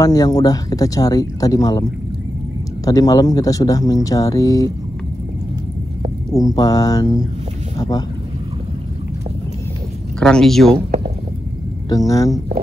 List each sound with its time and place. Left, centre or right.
0.0 s speech: centre
6.3 s speech: centre
10.2 s speech: centre
11.9 s speech: centre